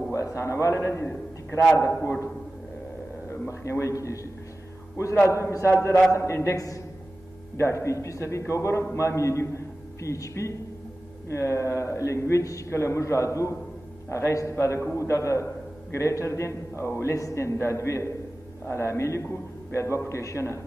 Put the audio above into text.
اسانوالی راځي، تکرار د کوډ مخنیوی کیږي. اوس راځو، مثال زه راسم index.php صفحې کې وګورم. ما menu PHP language چې کله موږ راځو، هغه استفاده کوو، دغه greater than او less than دا دوې علامې لیکو، بیا دوه quotation.